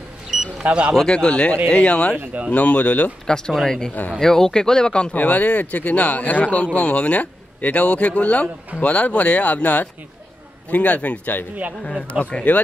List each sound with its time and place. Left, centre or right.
0.3 s vehicle: centre
0.7 s speech: right
0.9 s speech: centre
3.3 s speech: centre
5.1 s speech: left